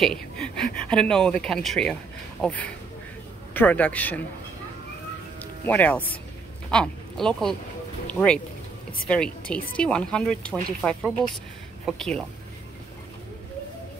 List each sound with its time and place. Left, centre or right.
0.0 s speech: centre
5.7 s speech: centre